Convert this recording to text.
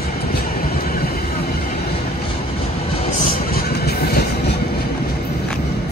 (no speech)